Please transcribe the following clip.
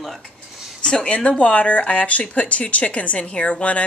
Look. So in the water, I actually put two chickens in here. One I